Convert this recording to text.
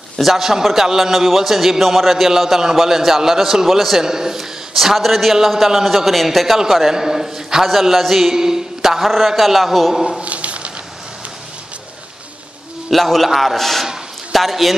যার সম্পর্কে আল্লাহর নবী বলছেন যে ইবনে উমর রাদিয়াল্লাহু তাআলা বলেন যে আল্লাহ রাসূল বলেছেন, সাদ রাদিয়াল্লাহু তাআলা যখন ইন্তেকাল করেন, হাজাল্লাজি তাহাররাকা লাহুল আরশ, তার।